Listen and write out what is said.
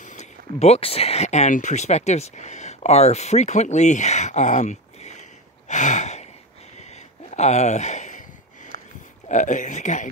Books and perspectives are frequently